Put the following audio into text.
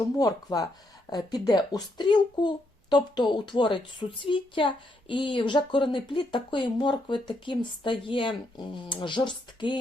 Морква піде у стрілку, тобто утворить суцвіття, і вже коренеплід такої моркви таким стає жорстким.